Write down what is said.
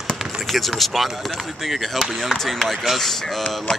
And the kids have responded. I definitely think it could help a young team like us. Like